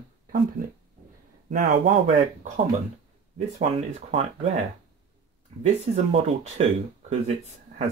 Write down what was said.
company. Now, while they're common, this one is quite rare. This is a Model 2 because it has